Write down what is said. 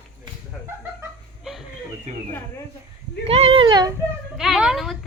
काय झालं? गाडीनं.